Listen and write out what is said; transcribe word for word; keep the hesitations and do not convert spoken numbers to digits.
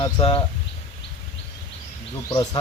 चा जो प्रसार.